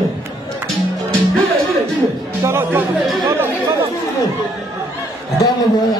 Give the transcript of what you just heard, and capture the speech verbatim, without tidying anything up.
Cholo, cholo, cholo, cholo.